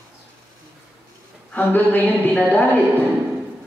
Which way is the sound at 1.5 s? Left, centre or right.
Left.